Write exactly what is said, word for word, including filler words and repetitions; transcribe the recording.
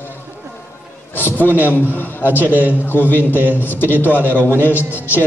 Spunem acele cuvinte spirituale românești.